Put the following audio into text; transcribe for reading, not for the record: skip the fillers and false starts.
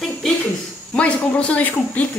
Tem picles? Mãe, você comprou um sanduíche com picles?